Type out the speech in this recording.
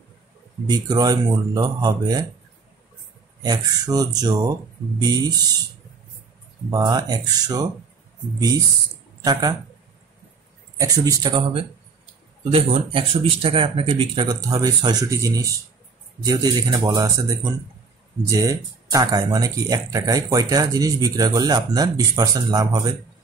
বিক্রয় মূল্য হবে 100 যোগ 20 বা 120 টাকা, 120 টাকা হবে। তো দেখুন 120 টাকায় আপনাকে বিক্রয় করতে হবে 600টি জিনিস। যেহেতু যেখানে বলা আছে দেখুন যে টাকায় মানে কি এক টাকায় কয়টা জিনিস বিক্রয় করলে আপনার 20% লাভ হবে।